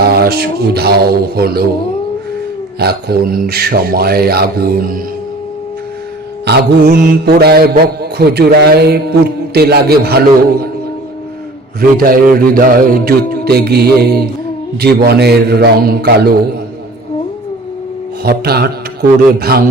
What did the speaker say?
লাশ উধাও হলো, এখন সময় আগুন। আগুন পোড়ায় বক্ষ জোড়ায়, পুড়তে লাগে ভালো। হৃদয়ে হৃদয় জুড়তে গিয়ে জীবনের রং কালো। হঠাৎ করে ভাঙ।